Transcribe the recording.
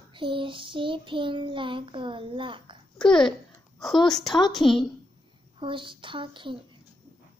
He's sleeping like a log. Good. Who's talking? Who's talking?